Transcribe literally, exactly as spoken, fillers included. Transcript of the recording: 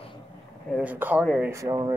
Yeah, there's a card area if y'all remember.